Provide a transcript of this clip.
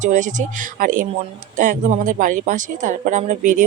চলে এসেছি। আর এই মনটা একদম আমাদের বাড়ির পাশে। তারপর আমরা বেরিয়ে।